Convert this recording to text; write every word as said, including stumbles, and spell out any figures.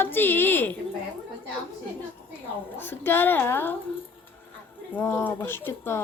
참치. 숟가락. 와, 맛있겠다.